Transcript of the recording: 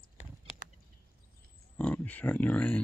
Oh, it's starting to rain.